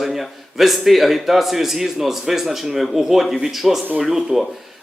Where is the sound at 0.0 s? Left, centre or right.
Centre.